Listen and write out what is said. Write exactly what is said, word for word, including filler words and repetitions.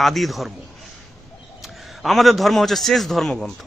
আদি ধর্ম। আমাদের ধর্ম হচ্ছে শেষ ধর্মগ্রন্থ।